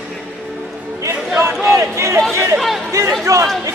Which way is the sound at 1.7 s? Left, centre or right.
Right.